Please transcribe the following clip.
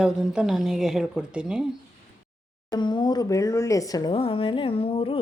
ಯಾವುದು ಅಂತ ನಾನೀಗ ಹೇಳ್ಕೊಡ್ತೀನಿ. 3 ಬೆಳ್ಳುಳ್ಳಿ ಎಸಳು, ಆಮೇಲೆ 3.